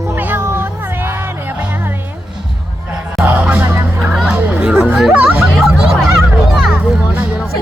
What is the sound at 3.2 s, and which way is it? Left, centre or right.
Music, right.